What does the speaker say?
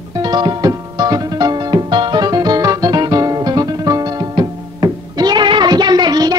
Yere alijanda.